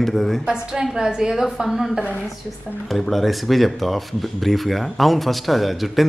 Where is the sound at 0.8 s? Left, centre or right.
Centre.